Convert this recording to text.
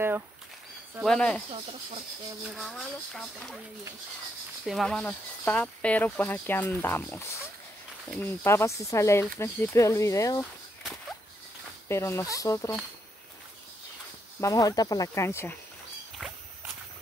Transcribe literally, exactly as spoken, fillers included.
Solo Bueno, nosotros porque mi mamá no está, por ejemplo. Sí, mamá no está, pero pues aquí andamos. Mi papá sí sale ahí al principio del video, pero nosotros vamos ahorita para la cancha.